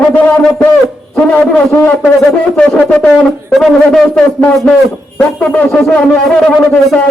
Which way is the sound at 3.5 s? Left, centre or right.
Centre.